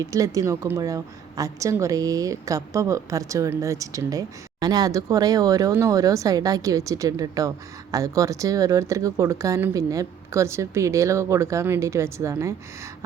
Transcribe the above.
വീട്ടിലെത്തി നോക്കുമ്പോഴോ അച്ഛൻ കുറേ കപ്പ പറിച്ചു കൊണ്ട് വെച്ചിട്ടുണ്ട്. അങ്ങനെ അത് കുറേ ഓരോന്നും ഓരോ സൈഡാക്കി വെച്ചിട്ടുണ്ട് കേട്ടോ. അത് കുറച്ച് ഓരോരുത്തർക്ക് കൊടുക്കാനും പിന്നെ കുറച്ച് പീടികയിലൊക്കെ കൊടുക്കാൻ വേണ്ടിയിട്ട് വെച്ചതാണ്.